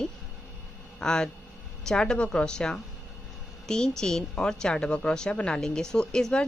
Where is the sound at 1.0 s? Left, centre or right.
Centre.